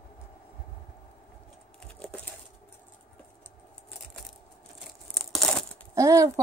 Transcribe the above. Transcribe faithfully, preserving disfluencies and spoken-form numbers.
And of course,